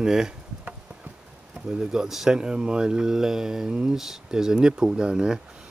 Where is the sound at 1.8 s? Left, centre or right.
Centre.